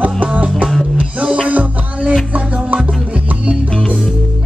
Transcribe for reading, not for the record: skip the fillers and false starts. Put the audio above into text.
Don't want no violence, I don't want to be evil.